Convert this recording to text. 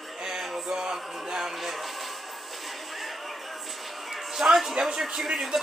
And we'll go on from down there. Sanji, that was your cue to do the